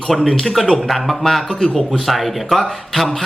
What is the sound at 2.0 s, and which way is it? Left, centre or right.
Speech, centre.